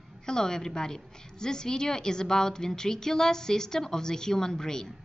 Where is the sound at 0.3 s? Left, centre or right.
Centre.